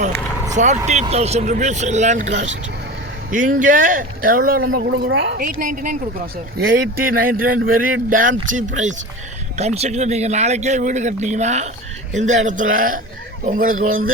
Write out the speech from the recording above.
₹40,000 land cost. இங்கே எவ்வளோ நம்ம கொடுக்குறோம்? 899 கொடுக்குறோம் sir. 899, very damn cheap price. Construction நீங்கள் நாளைக்கே வீடு கட்டினீங்கன்னா இந்த இடத்துல உங்களுக்கு வந்து.